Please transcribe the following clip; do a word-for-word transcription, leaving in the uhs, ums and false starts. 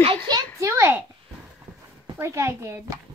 I can't do it like I did.